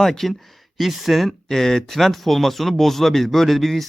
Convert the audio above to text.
Lakin hissenin trend formasyonu bozulabilir. Böyle bir risk.